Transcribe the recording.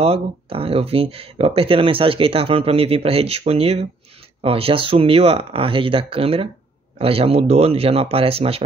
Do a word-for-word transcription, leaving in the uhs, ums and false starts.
Logo, tá? Eu vim, eu apertei na mensagem que ele tava falando para mim vir para a rede disponível. Ó, já sumiu a, a rede da câmera, ela já mudou, já não aparece mais para